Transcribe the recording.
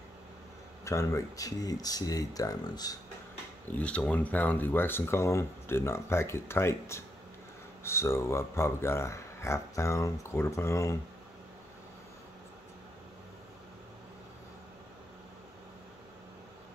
Trying to make THCA diamonds. I used a 1 pound dewaxing column, did not pack it tight, so I probably got a half pound, quarter pound.